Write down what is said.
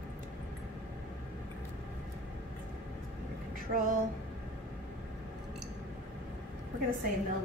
Control. We're going to say mil.